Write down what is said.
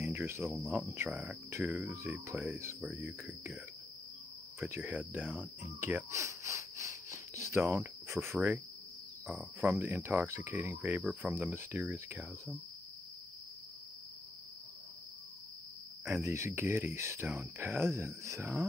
Dangerous little mountain track to the place where you could put your head down and get stoned for free from the intoxicating vapor from the mysterious chasm. And these giddy stone peasants, huh?